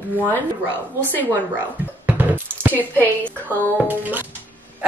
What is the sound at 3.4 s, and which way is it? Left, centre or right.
Speech, right.